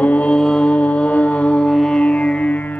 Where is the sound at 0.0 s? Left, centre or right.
Left.